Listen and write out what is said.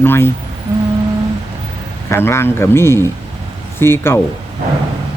หน่อย ข้างล่างก็มี49